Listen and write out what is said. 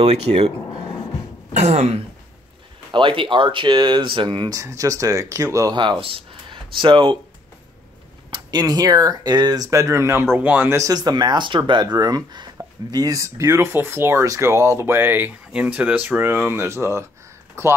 Really cute. I like the arches and just a cute little house. So in here is bedroom number 1. This is the master bedroom. These beautiful floors go all the way into this room. There's a closet.